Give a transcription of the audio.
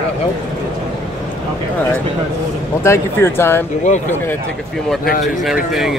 Help. All right. Well, thank you for your time. You're welcome. I'm just going to take a few more pictures and everything.